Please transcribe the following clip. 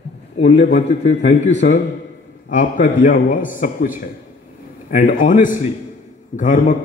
उनले भन्थ्यो, "Thank you sir, आपका दिया हुआ सब कुछ है।" एन्ड अनेस्टली घरमा।